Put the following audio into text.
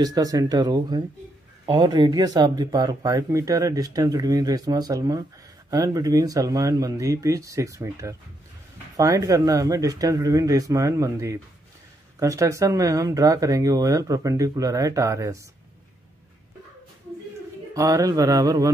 जिसका centre O है और radius of the park 5 metre है। Distance between Reshma Salma and between Salma and Mandeep is 6 metre. Find करना है हमें distance between Reshma and Mandeep. Construction में हम draw करेंगे OL perpendicular at RS। RL बराबर 1।